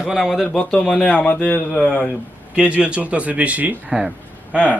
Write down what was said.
এখন আমাদের বর্তমানে আমাদের ক্যাজুয়াল চলতেছে বেশি। হ্যাঁ। হ্যাঁ।